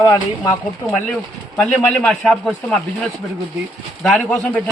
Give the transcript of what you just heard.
కావాలి మా కొట్టు మళ్ళీ మళ్ళీ మళ్ళీ మా షాప్కి వస్తే మా బిజినెస్ పెరుగుద్ది, దానికోసం పెట్టిన.